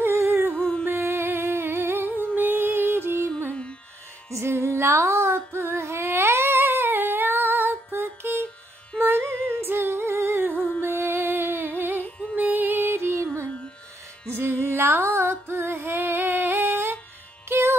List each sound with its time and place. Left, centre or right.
0.0 s humming: right
0.6 s a sound: centre
0.8 s music: right
4.3 s female singing: right
9.0 s music: right
14.3 s music: right